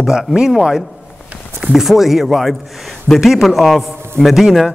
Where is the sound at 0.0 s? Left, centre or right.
Centre.